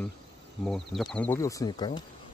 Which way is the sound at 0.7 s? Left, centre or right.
Centre.